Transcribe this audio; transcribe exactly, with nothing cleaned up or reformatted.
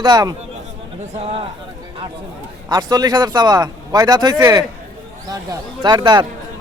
দাম আটচল্লিশ হাজার চাওয়া। কয় দাঁত হয়েছে? চার দাঁত।